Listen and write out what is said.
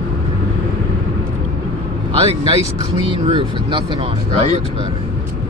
I think nice clean roof with nothing on it. That looks better.